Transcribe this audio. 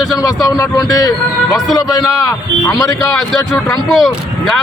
దేశానికి వస్తూ ఉన్నటువంటి వస్తువులపైన అమెరికా అధ్యక్షుడు ట్రంప్.